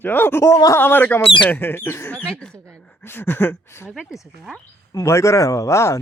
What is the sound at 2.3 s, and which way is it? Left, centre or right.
Speech, centre.